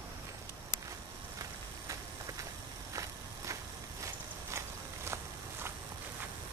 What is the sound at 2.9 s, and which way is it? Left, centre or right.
Vehicle, right.